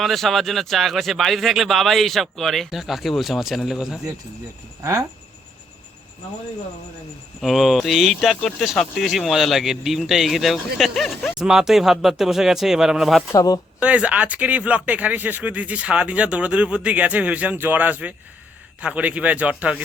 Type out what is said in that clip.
আমাদের সবার জন্য চা করেছে, বাড়িতে থাকলে বাবাই এইসব করে। কাকে বলছে আমার চ্যানেলের কথা? হ্যাঁ, ও তো এইটা করতে সবথেকে বেশি মজা লাগে, ডিমটা এগিয়ে দেবো। মা তো এই ভাত বাড়তে বসে গেছে, এবার আমরা ভাত খাবো। আজকের এই ব্লগটা এখানেই শেষ করে দিচ্ছি। সারাদিন যা দৌড়াদৌড়ির উপর দিয়ে গেছে, ভেবেছিলাম জ্বর আসবে, ঠাকুরে কিভাবে জ্বর টর।